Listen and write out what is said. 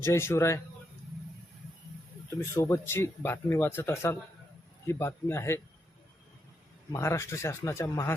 जय शिवराय. तुम्ही सोबतची बातमी वाचत असाल. ही बातमी आहे महाराष्ट्र शासनाच्या.